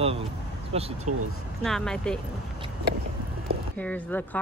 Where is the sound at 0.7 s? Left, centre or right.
Centre.